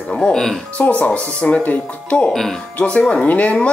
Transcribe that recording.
ども、捜査を進めていくと、女性は2年前